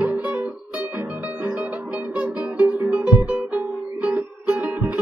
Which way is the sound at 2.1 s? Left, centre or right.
Centre.